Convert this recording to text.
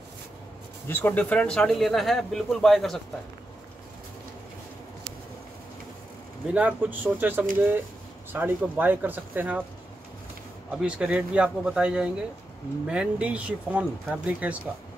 जिसको डिफरेंट साड़ी लेना है बिल्कुल बाय कर सकता है, बिना कुछ सोचे समझे साड़ी को बाय कर सकते हैं आप। अभी इसके रेट भी आपको बताए जाएंगे। Mandy chiffon fabric है इसका।